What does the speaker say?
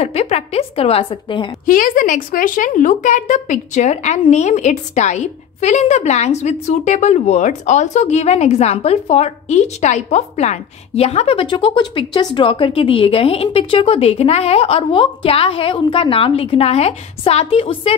घर पे प्रैक्टिस करवा सकते हैं। Here is the next question. Look at the picture and name its type. Fill in the blanks with suitable words. Also give an example for each type of plant. यहाँ पे बच्चों को कुछ pictures draw करके दिए गए हैं। इन picture को देखना है और वो क्या है उनका नाम लिखना है, साथ ही उससे